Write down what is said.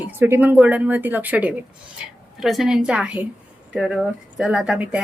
स्वीटी पण गोल्डनवरती लक्ष ठेवेल. तर असं यांचं आहे. तर चला, आता मी तयार.